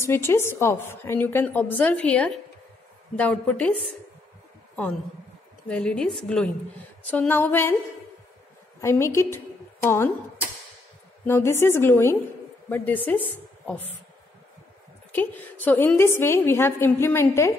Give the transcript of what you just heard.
Switch is off, and you can observe here the output is on, the LED is glowing. So now when I make it on, now this is glowing but this is off. Okay, so in this way we have implemented.